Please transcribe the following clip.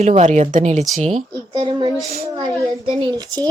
వారి యొద్ద నిలిచి, ఇద్దరు మనుషులు వారి యొద్ద నిలిచి.